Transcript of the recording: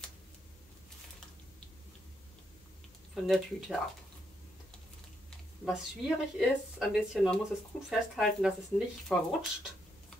Von der Tüte ab. Was schwierig ist, ein bisschen, man muss es gut festhalten, dass es nicht verrutscht.